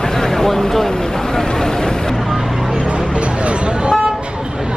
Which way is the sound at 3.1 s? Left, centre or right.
Right.